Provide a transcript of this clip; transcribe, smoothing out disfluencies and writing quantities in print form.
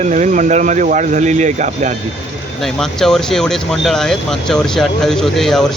नवीन मंडळामध्ये वाढ झालेली आहे का आपल्या हद्दीत? नाही, मागच्या वर्षी एवढेच मंडळ आहेत. मागच्या वर्षी 28 होते, यावर्षी.